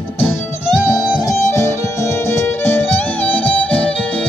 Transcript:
(no speech)